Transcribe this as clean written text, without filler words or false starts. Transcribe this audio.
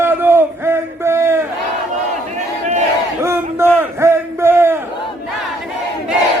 야동 행배! 음란 행배!